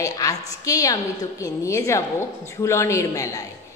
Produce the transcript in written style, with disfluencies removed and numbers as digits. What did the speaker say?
আজকেই আমি তোকে নিয়ে যাব ঝুলনের মেলায়।